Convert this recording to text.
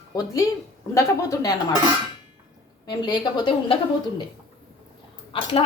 వదిలి ఉండకపోతుండే అన్నమాట. మేము లేకపోతే ఉండకపోతుండే. అట్లా.